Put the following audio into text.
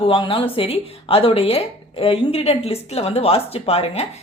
வாங்கினாலும் சரி, அதோடைய இன்க்ரீடியன்ட் லிஸ்ட்டில் வந்து வாசித்து பாருங்கள்.